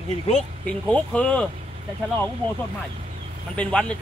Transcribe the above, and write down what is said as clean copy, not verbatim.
หินคลุก หินคลุกคือจะฉลองอุโบสถใหม่ มันเป็นวัด